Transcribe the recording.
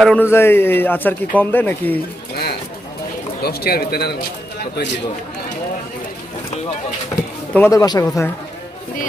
অনুযায়ী এই আচার কি কম দেয় নাকি? না, 10 টাকার ভিতরে কতই দিব। তোমাদের বাসা কোথায়?